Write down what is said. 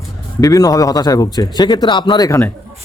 বিভিন্নভাবে হতাশায় ভুগছে। সেক্ষেত্রে আপনার এখানে